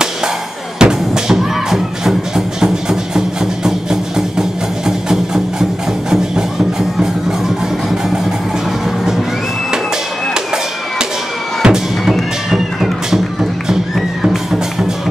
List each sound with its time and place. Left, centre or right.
0.7 s music: centre
11.6 s music: centre